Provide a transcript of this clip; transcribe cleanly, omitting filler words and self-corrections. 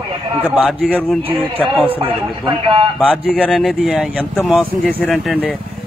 ఇంకా బాబ్జీ గారి గురించి చెప్పవసరం లేదండి. బాబ్జీ గారు అనేది ఎంత మోసం చేశారంటే అండి,